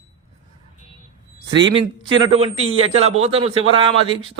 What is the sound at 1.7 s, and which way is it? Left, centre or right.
Speech, centre.